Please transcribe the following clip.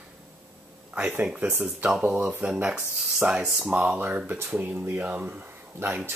I think this is double of the next size smaller between the 9